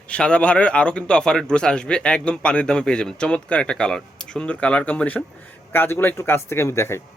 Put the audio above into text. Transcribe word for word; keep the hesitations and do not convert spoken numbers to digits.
সাদাবাহারের আরও কিন্তু অফারের ড্রেস আসবে, একদম পানির দামে পেয়ে যাবেন। চমৎকার একটা কালার, সুন্দর কালার কম্বিনেশন। কাজগুলো একটু কাছ থেকে আমি দেখাই।